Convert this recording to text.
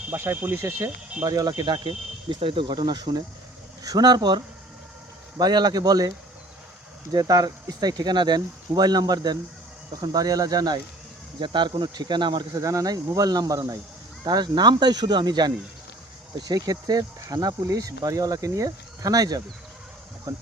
বাসায় পুলিশ এসে বাড়িওয়ালাকে ডাকে, বিস্তারিত ঘটনা শুনে, শোনার পর বাড়িওয়ালাকে বলে যে তার স্থায়ী ঠিকানা দেন, মোবাইল নাম্বার দেন। তখন বাড়িওয়ালা জানায় যে তার কোনো ঠিকানা আমার কাছে জানা নাই, মোবাইল নাম্বারও নাই, তার নামটাই শুধু আমি জানি। তো সেই ক্ষেত্রে থানা পুলিশ বাড়িওয়ালাকে নিয়ে থানায় যাবে। এখন।